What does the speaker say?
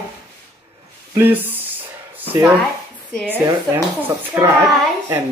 Please share, like, share and subscribe and